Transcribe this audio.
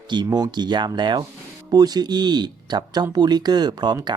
กี่โมงกี่ยามแล้ว ปู้ชื่ออี้จับจ้องปู้ลี่เกอร์พร้อมกับ